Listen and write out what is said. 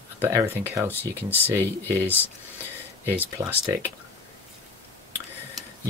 But everything else you can see is plastic.